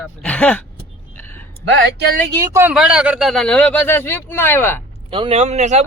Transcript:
ભાઈ, અત્યારે લગી ઇકોમ ભાડા કરતા હતા ને હવે પાછા સ્વિફ્ટ માં આવ્યા. અમને સાબુ.